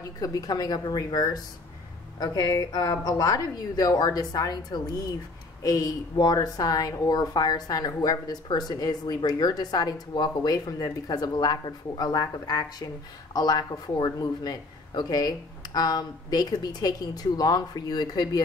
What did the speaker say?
You could be coming up in reverse. Okay. A lot of you, though, are deciding to leave a water sign or fire sign or whoever this person is, Libra. You're deciding to walk away from them because of a lack of action, a lack of forward movement. Okay. They could be taking too long for you. It could be